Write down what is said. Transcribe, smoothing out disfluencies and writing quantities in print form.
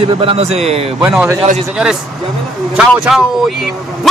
Preparándose. Bueno, señoras y señores, chao, chao y.